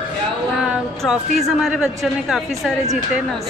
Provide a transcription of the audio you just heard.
Trophies हमारे बच्चों ने काफ़ी सारे जीते।